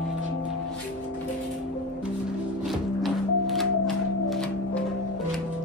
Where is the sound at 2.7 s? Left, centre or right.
Centre.